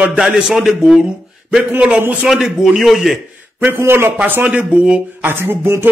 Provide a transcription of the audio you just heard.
Dalé Sunday Igboho rú, pé kí wọ́n lọ mú Sunday Igboho ní òye, pé kí wọ́n lọ pa Sunday Igboho àti gbogbo ohun tó.